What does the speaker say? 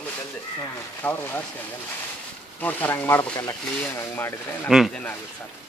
ಹಾಂ, ಕವರ್ ಹಾರಿಸಿ ಹಂಗೆಲ್ಲ ನೋಡಿ ಸರ್, ಹಂಗೆ ಮಾಡ್ಬೇಕೆಲ್ಲ ಕ್ಲೀನಾಗಿ. ಹಂಗೆ ಮಾಡಿದರೆ ನಮ್ಗೆ ಡಿಸೈನ್ ಆಗುತ್ತೆ ಸರ್.